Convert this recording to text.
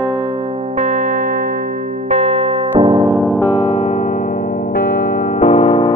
(no speech)